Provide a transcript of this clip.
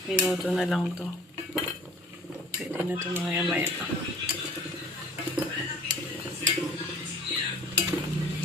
Minuto na lang to. Pwede na ito maya-maya.